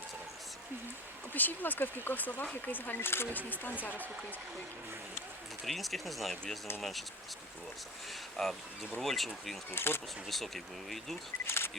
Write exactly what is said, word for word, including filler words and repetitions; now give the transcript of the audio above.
Це радості. Опишіть, будь ласка, в кількох словах, який загальний психологічний стан зараз у українських вояків. В українських не знаю, бо я з ними менше спілкувався. А добровольчого українського корпусу високий бойовий дух. І